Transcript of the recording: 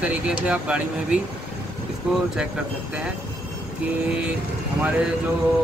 तरीके से आप गाड़ी में भी इसको चेक कर सकते हैं कि हमारे जो।